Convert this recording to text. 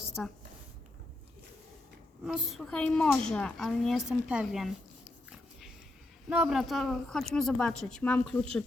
No słuchaj, może, ale nie jestem pewien. Dobra, to chodźmy zobaczyć. Mam kluczyk.